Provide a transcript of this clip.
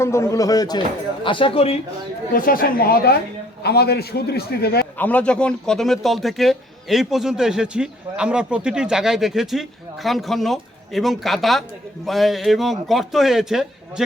আন্দোলনগুলো হয়েছে। আশা করি প্রশাসন মহোদয় আমাদের সুদৃষ্টি দেবে। আমরা যখন কদমের তল থেকে এই পর্যন্ত এসেছি, আমরা প্রতিটি জায়গায় দেখেছি খানখন্ন এবং কাদা এবং গর্ত হয়েছে। যে।